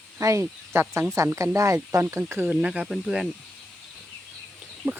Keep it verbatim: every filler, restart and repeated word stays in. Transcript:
ให้จัดสังสรรค์กันได้ตอนกลางคืนนะคะเพื่อนๆ เมื่อ